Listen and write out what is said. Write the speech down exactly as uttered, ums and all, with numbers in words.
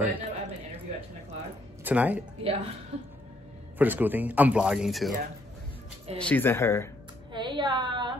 I have an interview at ten o'clock. Tonight? Yeah. For the school thing? I'm vlogging too. Yeah. And She's in her. Hey y'all.